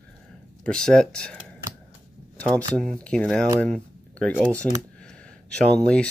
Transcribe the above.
Brissett, Thompson, Keenan Allen, Greg Olsen, Sean Lee.